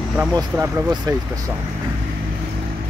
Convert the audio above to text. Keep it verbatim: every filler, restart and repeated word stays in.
Para mostrar para vocês, pessoal.